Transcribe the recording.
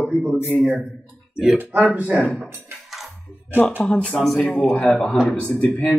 People to be in here. Yep. 100%. Not 100%. Some people have 100%. Depends.